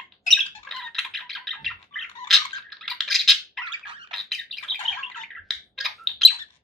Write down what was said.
(no speech)